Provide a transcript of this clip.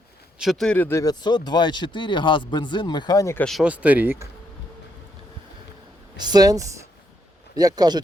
4900, 2,4, газ, бензин, механіка, 6 рік. Сенс, як кажуть,